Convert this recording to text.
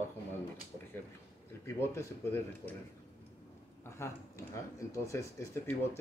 Abajo más, mira, por ejemplo, el pivote se puede recorrer. Ajá. Ajá. Entonces, este pivote.